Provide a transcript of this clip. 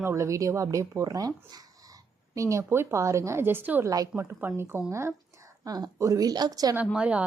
உள்ள வீடியோவை அப்படியே போடுறேன். நீங்கள் போய் பாருங்கள். ஜஸ்ட்டு ஒரு லைக் மட்டும் பண்ணிக்கோங்க. ஒரு விலாக் சேனல் மாதிரி.